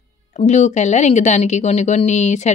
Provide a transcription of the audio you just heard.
Blue colour. ఇంక దానికి కొన్ని కొన్ని.